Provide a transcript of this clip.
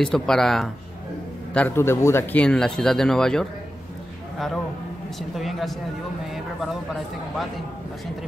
¿Listo para dar tu debut aquí en la ciudad de Nueva York? Claro, me siento bien, gracias a Dios, me he preparado para este combate. Hace 3